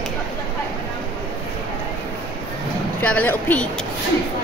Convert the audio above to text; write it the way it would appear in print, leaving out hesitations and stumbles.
Should we have a little peek?